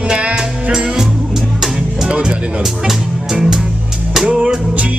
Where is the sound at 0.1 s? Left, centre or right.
Right.